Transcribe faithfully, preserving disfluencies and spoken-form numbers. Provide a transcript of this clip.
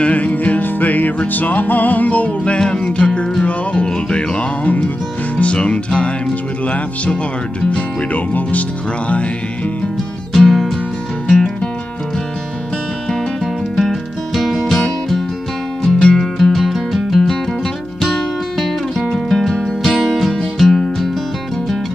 His favorite song, Old Dan Tucker, all day long. Sometimes we'd laugh so hard we'd almost cry.